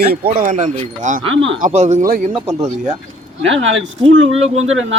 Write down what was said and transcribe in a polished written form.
நீங்கள் போட வேண்டான்றீங்களா? ஆமாம். அப்போ அதுங்களாம் என்ன பண்ணுறது ஐயா? நான் நாளைக்கு ஸ்கூலில் உள்ள வந்துடும்.